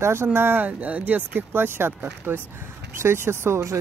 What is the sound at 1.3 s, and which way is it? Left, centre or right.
Speech, right.